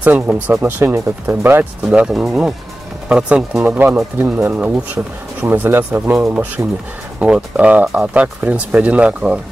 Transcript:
Процентном соотношении как-то брать, то да, там, ну, процентов на 2, на 3, наверное, лучше шумоизоляция в новой машине. Вот. А так, в принципе, одинаково.